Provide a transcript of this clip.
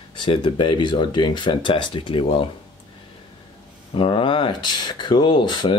Said the babies are doing fantastically well. All right, cool. So